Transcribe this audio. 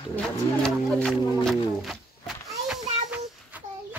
Tuh.